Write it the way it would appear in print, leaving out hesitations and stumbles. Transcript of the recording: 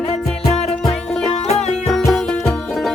জেলার মাইয়া আমি।